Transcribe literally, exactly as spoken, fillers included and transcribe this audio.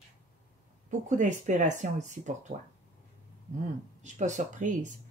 Beaucoup d'inspiration ici pour toi. Hmm, je suis pas surprise.